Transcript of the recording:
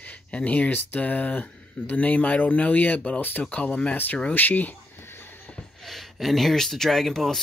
And here's the name I don't know yet, but I'll still call him Master Roshi. And here's the Dragon Ball.